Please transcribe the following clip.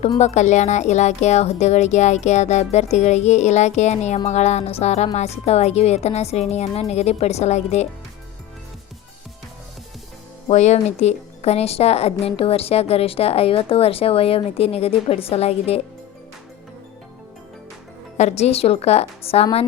ಕುಟುಂಬ ಕಲ್ಯಾಣ ಇಲಾಖೆಯ ಹುದ್ದೆಗಳಿಗೆ ಆಯ್ಕೆಯಾದ ಅಭ್ಯರ್ಥಿಗಳಿಗೆ ಇಲಾಖೆಯ ನಿಯಮಗಳ ಅನುಸಾರ ಮಾಸಿಕವಾಗಿ ವೇತನ ಶ್ರೇಣಿಯನ್ನು ನಿಗದಿಪಡಿಸಲಾಗಿದೆ. ವಯೋಮಿತಿ: ಕನಿಷ್ಠ 18 ವರ್ಷ, ಗರಿಷ್ಠ 50 ವರ್ಷ ವಯೋಮಿತಿ ನಿಗದಿಪಡಿಸಲಾಗಿದೆ. ಅರ್ಜಿ ಶುಲ್ಕ: ಸಾಮಾನ್ಯ.